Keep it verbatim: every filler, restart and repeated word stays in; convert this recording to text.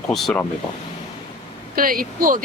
코스랍니다. 근데 입구 어디?